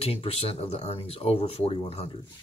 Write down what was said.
15% of the earnings over 4,100.